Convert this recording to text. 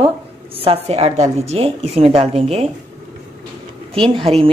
7 से 8 डाल दीजिए। इसी में डाल देंगे 3 हरी मिर्च।